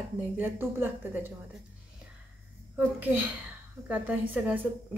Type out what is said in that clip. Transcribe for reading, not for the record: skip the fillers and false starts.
नाही, तिला तूप लागतं त्याच्यामध्ये. ओके, आता हे सगळं असं.